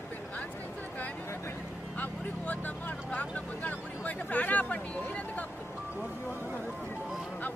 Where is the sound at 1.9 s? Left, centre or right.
Left.